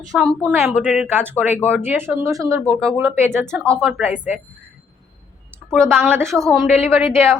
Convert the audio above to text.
সম্পূর্ণ এমব্রয়ডারির কাজ করে গর্জিয়াস সুন্দর সুন্দর বোরকাগুলো পেয়ে যাচ্ছেন অফার প্রাইসে। পুরো বাংলাদেশে হোম ডেলিভারি দেওয়া।